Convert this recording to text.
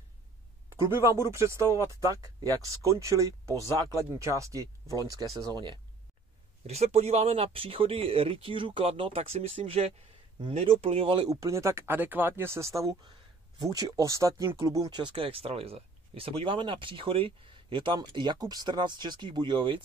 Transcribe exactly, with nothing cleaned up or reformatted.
Kluby vám budu představovat tak, jak skončili po základní části v loňské sezóně. Když se podíváme na příchody Rytířů Kladno, tak si myslím, že nedoplňovali úplně tak adekvátně sestavu vůči ostatním klubům v české extralize. Když se podíváme na příchody, je tam Jakub Strnad z Českých Budějovic.